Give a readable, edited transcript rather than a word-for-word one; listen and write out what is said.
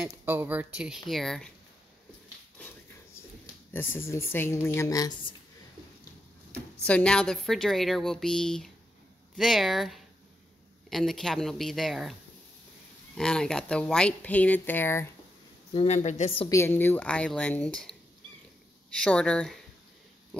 It over to here. This is insanely a mess. So now the refrigerator will be there and the cabinet will be there. And I got the white painted there. Remember, this will be a new island, shorter.